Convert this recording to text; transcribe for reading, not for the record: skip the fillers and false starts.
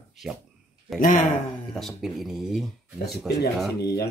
Siap. Nah, kita sepil ini. Ini juga sudah. Yang sini, yang